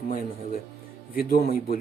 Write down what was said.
Менгеле, відомий.